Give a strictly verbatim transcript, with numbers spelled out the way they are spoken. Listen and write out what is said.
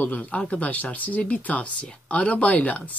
Oldunuz. Arkadaşlar, size bir tavsiye. Arabayla.